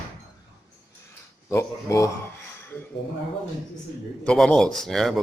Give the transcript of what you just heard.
No, bo to ma moc, nie? Bo